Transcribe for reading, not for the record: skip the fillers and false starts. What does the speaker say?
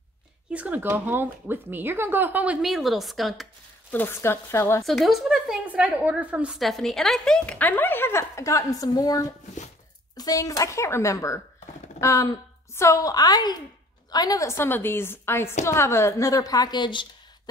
He's gonna go home with me. You're gonna go home with me, little skunk fella. So those were the things that I'd ordered from Stephanie. And I think I might have gotten some more things. I can't remember. So I know that some of these, I still have another package.